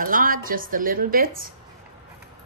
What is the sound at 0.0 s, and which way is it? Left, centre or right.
A woman's voice, right.